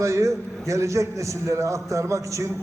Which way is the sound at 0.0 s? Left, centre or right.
Right.